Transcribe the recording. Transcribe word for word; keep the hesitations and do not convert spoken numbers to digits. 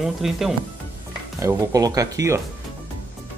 trinta e um. Aí eu vou colocar aqui, ó.